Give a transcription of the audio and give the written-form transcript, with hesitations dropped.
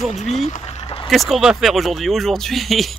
Aujourd'hui, qu'est-ce qu'on va faire aujourd'hui? Aujourd'hui,